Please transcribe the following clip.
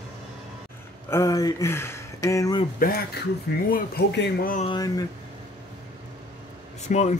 Alright, and we're back with more Pokemon Smart and